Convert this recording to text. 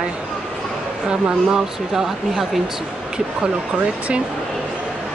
Around my mouth without me having to keep color correcting.